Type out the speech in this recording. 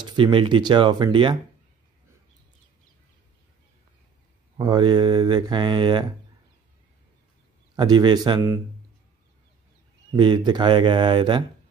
Female teacher of India. और ये देखें, ये अधिवेशन भी दिखाया गया है इधर।